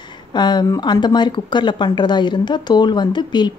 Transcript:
அந்த மாதிரி குக்கரில் பண்ணுறதா இருந்தால் தோல் வந்து பீல்.